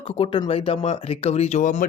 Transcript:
Cotton વાયદામાં recovery જોવા મળી.